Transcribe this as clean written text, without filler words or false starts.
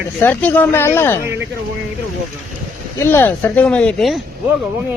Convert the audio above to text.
ಸರ್ತಿಗೊಮ್ಮೆ ಅಲ್ಲ. ಹೋಗಂಗಿದ್ರೆ ಹೋಗ. ಇಲ್ಲ, ಸರ್ತಿಗೊಮ್ಮೆ ಐತಿ. ಹೋಗ ಹೋಗ.